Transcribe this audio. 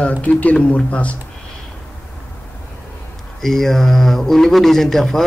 crypter le mot de passe. Et au niveau des interfaces,